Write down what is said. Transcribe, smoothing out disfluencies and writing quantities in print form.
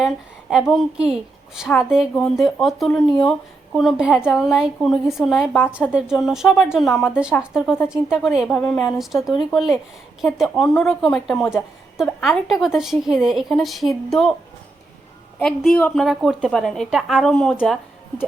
এবং কি স্বাদে গন্ধে অতুলনীয়, কোনো ভেজাল নাই, কোনো কিছু নাই। বাচ্চাদের জন্য, সবার জন্য আমাদের স্বাস্থ্যের কথা চিন্তা করে এভাবে মেয়োনিজটা তৈরি করলে খেতে অন্যরকম একটা মজা। তবে আরেকটা কথা শিখিয়ে দেয়, এখানে সিদ্ধ এক দিয়েও আপনারা করতে পারেন, এটা আরও মজা।